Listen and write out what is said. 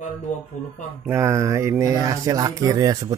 Nah, ini hasil akhirnya.